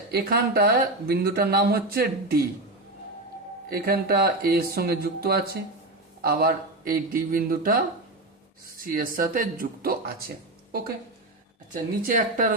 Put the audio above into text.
এখানটা বিন্দুটার নাম হচ্ছে ডি, এখানটা এ এর সঙ্গে যুক্ত আছে, আবার এই ডি বিন্দুটা সি এর সাথে যুক্ত আছে। ওকে, আচ্ছা, নিচে একটা।